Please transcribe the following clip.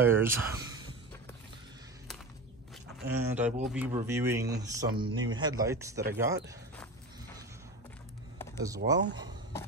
Tires. And I will be reviewing some new headlights that I got as well.